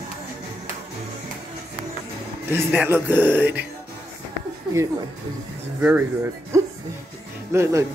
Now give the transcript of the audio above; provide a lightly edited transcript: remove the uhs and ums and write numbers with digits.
Doesn't that look good? Yeah, it's very good. Look, look.